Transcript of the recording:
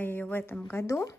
Ее в этом году.